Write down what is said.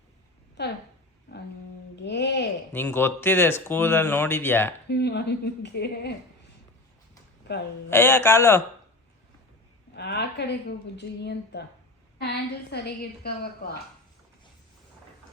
ತಗೋ. ಹಂಗೆ. ನಿಂಗೆ ಗೊತ್ತಿದೆ, ಸ್ಕೂಲಲ್ಲಿ ನೋಡಿದ್ಯಾ? ಹಂಗೆ ಕಳ್ಳ. ಅಯ್ಯ, ಕಾಲು. ಆ ಕಡೆಗೆ ಹೋಗು ಜುಯ್ ಅಂತ. ಹ್ಯಾಂಡಲ್ ಸರಿಗೆ ಇಟ್ಕೋಬೇಕು.